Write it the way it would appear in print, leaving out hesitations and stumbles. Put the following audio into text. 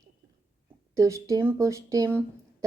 तुष्टिं पुष्टिं।